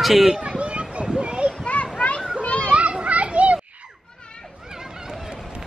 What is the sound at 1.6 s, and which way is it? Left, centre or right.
Children playing, left.